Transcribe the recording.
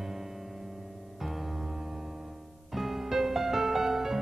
(no speech)